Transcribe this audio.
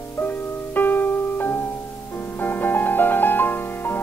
(no speech)